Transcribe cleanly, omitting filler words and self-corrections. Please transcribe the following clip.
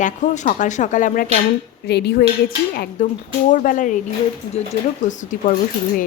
দেখো সকাল সকাল আমরা কেমন রেডি হয়ে গেছি, একদম ভোরবেলা রেডি হয়ে পুজোর জন্য প্রস্তুতি পর্ব শুরু হয়ে।